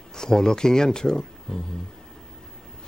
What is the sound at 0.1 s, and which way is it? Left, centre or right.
Speech, left.